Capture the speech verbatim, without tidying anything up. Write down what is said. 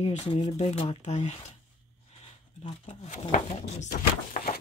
Years and it'll be like that. But I, th- I thought that was.